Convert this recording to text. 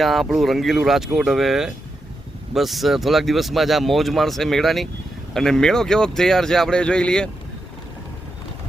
આપણું રંગીલું રાજકોટ હવે બસ થોડાક દિવસમાં જ આ મોજ માણશે મેળાની. અને મેળો કેવો તૈયાર છે આપણે જોઈ લઈએ.